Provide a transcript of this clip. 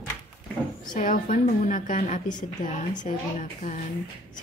Saya oven menggunakan api sedang. Saya gunakan.